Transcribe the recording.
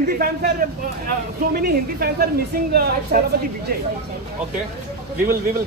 Hindi fans are so many Hindi fans are missing Thalapathy Vijay. Okay, we will.